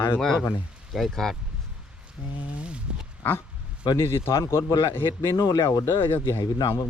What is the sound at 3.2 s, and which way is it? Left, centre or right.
Dog, left.